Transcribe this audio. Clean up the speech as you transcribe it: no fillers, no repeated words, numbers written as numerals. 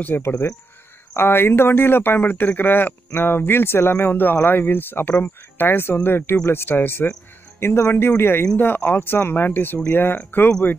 செய்யப்படுது. இந்த வண்டியில் பயன்படுத்தியிருக்கிற வீல்ஸ் எல்லாமே வந்து அலாய் வீல்ஸ், அப்புறம் டயர்ஸ் வந்து டியூப்லெஸ் டயர்ஸு. இந்த வண்டியுடைய இந்த ஆக்ஸா மேண்டிஸ் உடைய கர்வ் வெயிட்.